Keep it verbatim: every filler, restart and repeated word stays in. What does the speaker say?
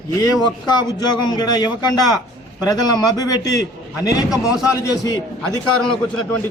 ఏ ఒక్క ఉద్యోగం కూడా ఇవ్వకుండా ప్రజలను మభ్యపెట్టి అనేక మోసాలు చేసి అధికారంలోకి వచ్చినటువంటి.